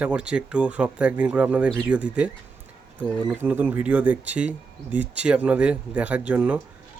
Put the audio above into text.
চেষ্টা করছি একটু সপ্তাহে একদিন করে আপনাদের ভিডিও দিতে। তো নতুন নতুন ভিডিও দেখছি, দিচ্ছি আপনাদের দেখার জন্য।